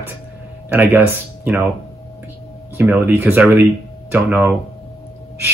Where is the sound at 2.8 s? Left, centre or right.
Centre.